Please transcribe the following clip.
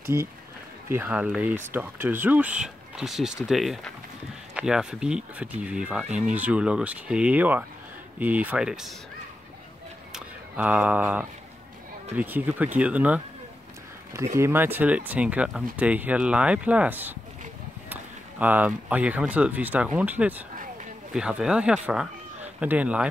Fordi vi har læst Dr. Seuss de sidste dage. Jeg er forbi, fordi vi var inde i Zoologisk Have i fredags. Og vi kiggede på gederne, og det gav mig til at tænke om det her legeplads. Og jeg kommer til at vise dig rundt lidt. Vi har været her før, men det er en.